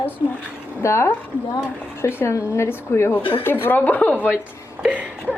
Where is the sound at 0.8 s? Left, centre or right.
Left.